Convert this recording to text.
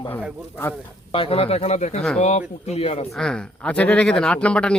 পায়খানা টায়খানা দেখেন, সব ক্লিয়ার আছে। হ্যাঁ, আচ্ছা, এটা রেখে দেন। 8 নাম্বারটা।